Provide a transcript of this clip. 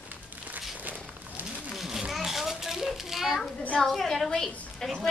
Can I open it now? No, gotta wait. Let's wait.